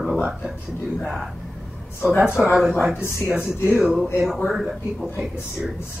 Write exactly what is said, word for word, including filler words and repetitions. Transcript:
Reluctant to do that. So that's what I would like to see us do in order that people take us seriously.